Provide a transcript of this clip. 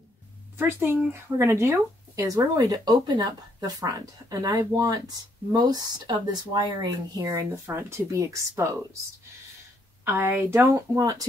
First thing we're going to do is we're going to open up the front, and I want most of this wiring here in the front to be exposed. I don't want to